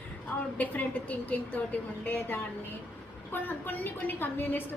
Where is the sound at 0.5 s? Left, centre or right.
Left.